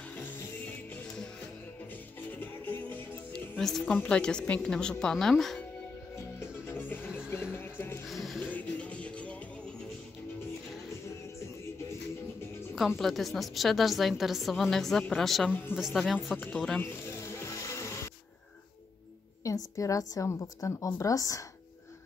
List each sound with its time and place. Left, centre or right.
2.3 s music: left
3.3 s music: centre
3.8 s a woman's voice: left
4.2 s a woman's voice: centre
6.4 s music: left
8.1 s a sound: centre
8.5 s music: left
12.7 s a woman's voice: centre
16.8 s music: left
19.4 s a woman's voice: left